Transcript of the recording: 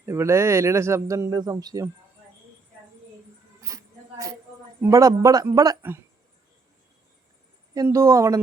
ഇവിടെ എലിയുടെ ശബ്ദമുണ്ട്, സംശയം. ഇവിടെ ഇവിടെ ഇവിടെ എന്തോ അവിടെ.